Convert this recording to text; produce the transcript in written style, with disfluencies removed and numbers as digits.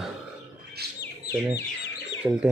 चलें चलते हैं।